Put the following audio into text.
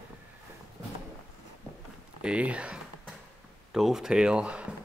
A dovetail.